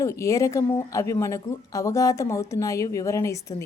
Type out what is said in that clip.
ఏ రకము అవి మనకు అవగతమవుతున్నాయో వివరణ ఇస్తుంది.